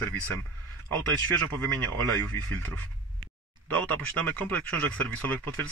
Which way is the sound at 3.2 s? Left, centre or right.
Right.